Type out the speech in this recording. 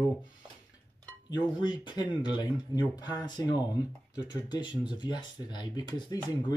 You're rekindling and you're passing on the traditions of yesterday, because these ingredients.